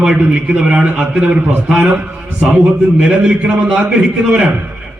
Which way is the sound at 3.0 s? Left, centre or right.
Centre.